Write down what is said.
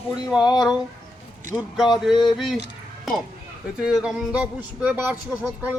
পরিবার দুর্গা দেবী এতে গন্ধ পুষ্পে বার্ষিক সৎকার।